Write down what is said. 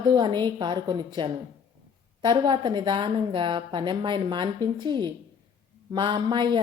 అని కారు కొనిచ్చాను. తరువాత నిదానంగా పనమ్మాయిని మాన్పించి మా అమ్మాయి.